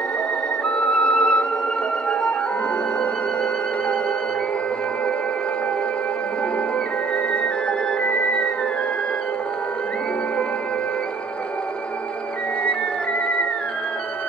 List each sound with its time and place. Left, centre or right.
0.7 s music: left
8.0 s music: left